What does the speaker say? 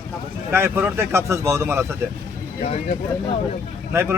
काय परवडतंय कापसाच भाव तुम्हाला सध्या? नाही.